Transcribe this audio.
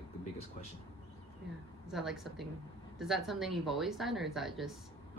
The biggest question. Yeah. Is that like something, is that something you've always done, or is that just?